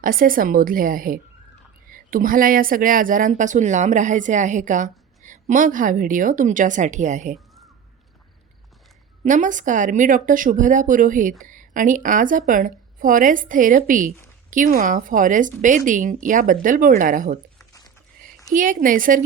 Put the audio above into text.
असे संबोधले आहे. तुम्हाला या सगळ्या आजारांपासून लांब राहायचे आहे का? मग हा व्हिडिओ तुमच्यासाठी आहे. नमस्कार, मी डॉक्टर शुभदा पुरोहित आणि आज आपण फॉरेस्ट थेरपी किंवा फॉरेस्ट बेदिंग याबद्दल बोलणार आहोत. ही एक नैसर्गिक